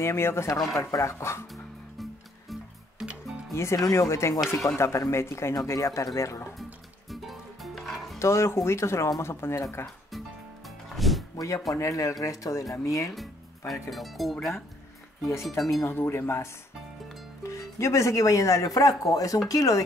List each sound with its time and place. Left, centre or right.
0.0 s speech: left
0.7 s speech: left
3.5 s speech: left
7.1 s music: centre
8.2 s speech: left
10.9 s music: centre
11.3 s speech: left
11.7 s speech: left
13.1 s music: centre
13.8 s speech: centre
15.8 s speech: left
17.4 s speech: left